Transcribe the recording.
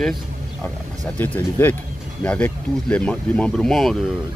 À sa tête l'évêque, mais avec tous les démembrements.